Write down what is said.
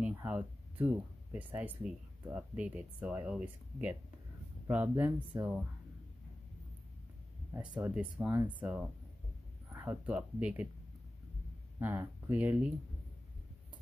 How to precisely to update it. So I always get problems. So I saw this one, so how to update it clearly.